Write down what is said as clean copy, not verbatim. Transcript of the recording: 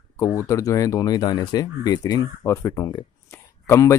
कबूतर जो हैं दोनों ही दाने से बेहतरीन और फिट होंगे। कम।